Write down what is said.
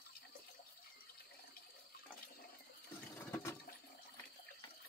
(no speech)